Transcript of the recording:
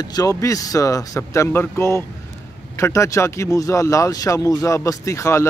24 सितंबर को ठट्ठा चाकी मूज़ा, लाल शाह मूज़ा, बस्ती खाला।